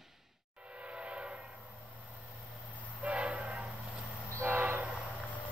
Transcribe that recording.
(no speech)